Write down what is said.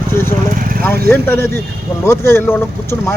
చేసేవాళ్ళు. ఆమె ఏంటనేది వాళ్ళు లోతుగా వెళ్ళేవాళ్ళం, కూర్చొని.